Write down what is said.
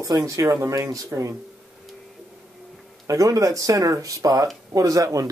Things here on the main screen. Now go into that center spot. What does that one do?